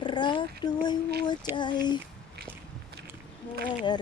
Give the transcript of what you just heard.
รักด้วยหัวใจ แค่